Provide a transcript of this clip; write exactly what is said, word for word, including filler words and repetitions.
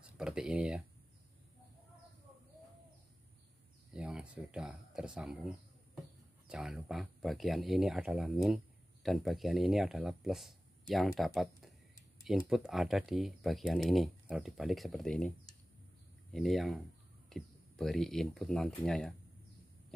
Seperti ini ya, yang sudah tersambung. Jangan lupa bagian ini adalah min dan bagian ini adalah plus. Yang dapat input ada di bagian ini. Kalau dibalik seperti ini, ini yang diberi input nantinya ya.